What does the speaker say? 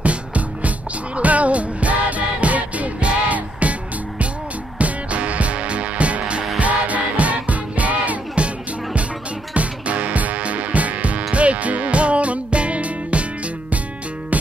See love, love and happiness. Love and happiness. Make you wanna dance.